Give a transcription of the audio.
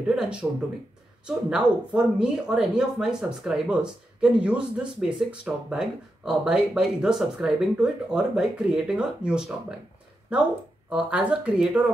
And shown to me. So now for me or any of my subscribers can use this basic stock bag by either subscribing to it or by creating a new stock bag. Now, as a creator of